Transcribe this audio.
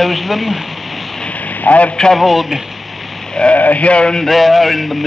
Knows them. I have traveled here and there in the